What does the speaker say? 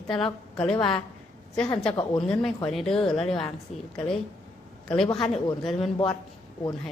แต่ลาวก็เลยว่า จั่งซั้นเจ้าก็โอนเงินมาให้ข้อยแหน่เด้อ ลาวเลยว่าจั่งซี้ ก็เลยบ่ทันได้โอน ก็เลยแม่นบอสโอนให้